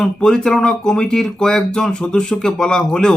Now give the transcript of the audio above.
পরিচালনা কমিটির কয়েকজন সদস্যকে বলা হলেও।